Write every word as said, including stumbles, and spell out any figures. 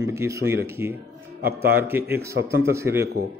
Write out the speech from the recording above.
चुंबकीय सुई रखिए। अब तार के एक स्वतंत्र सिरे को।